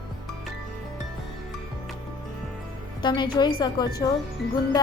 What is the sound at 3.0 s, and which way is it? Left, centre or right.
Speech, centre.